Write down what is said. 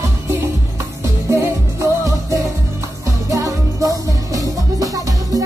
Aquí יותר, cargándome.